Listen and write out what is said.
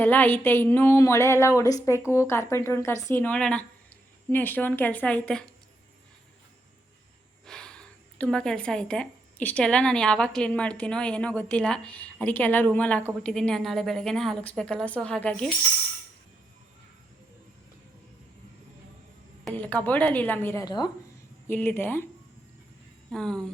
ಎಲ್ಲ ಐತೆ. ಇನ್ನೂ ಮೊಳೆ ಎಲ್ಲ ಒಡಿಸ್ಬೇಕು, ಕಾರ್ಪೆಂಟ್ರನ್ನ ಕರೆಸಿ ನೋಡೋಣ. ಇನ್ನೂ ಎಷ್ಟೊಂದು ಕೆಲಸ ಐತೆ, ತುಂಬ ಕೆಲಸ ಐತೆ. ಇಷ್ಟೆಲ್ಲ ನಾನು ಯಾವಾಗ ಕ್ಲೀನ್ ಮಾಡ್ತೀನೋ ಏನೋ ಗೊತ್ತಿಲ್ಲ. ಅದಕ್ಕೆ ಎಲ್ಲ ರೂಮಲ್ಲಿ ಹಾಕೊಬಿಟ್ಟಿದ್ದೀನಿ. ನಾನು ನಾಳೆ ಬೆಳಗ್ಗೆನೇ ಹಾಲುಕ್ಸ್ಬೇಕಲ್ಲ, ಸೊ ಹಾಗಾಗಿ ಇಲ್ಲ ಕಬೋರ್ಡಲ್ಲಿ ಇಲ್ಲ ಮಿರರು, ಇಲ್ಲಿದೆ.